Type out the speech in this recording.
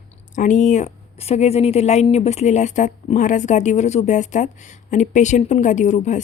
आणि सगळेजण इथे लाईनने बसलेले असतात. महाराज गादीवरच उभे असतात आणि पेशंट पण गादीवर उभा असतो.